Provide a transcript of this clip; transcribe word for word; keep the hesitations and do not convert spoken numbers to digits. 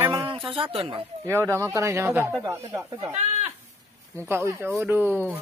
Emang satu-satuan, Bang. Ya udah makan aja, makan. Tegak, tegak, tegak, tegak. Muka Uca, waduh.